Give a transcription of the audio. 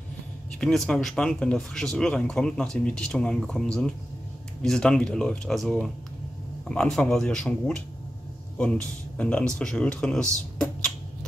Ich bin jetzt mal gespannt, wenn da frisches Öl reinkommt, nachdem die Dichtungen angekommen sind, wie sie dann wieder läuft. Also am Anfang war sie ja schon gut und wenn dann das frische Öl drin ist,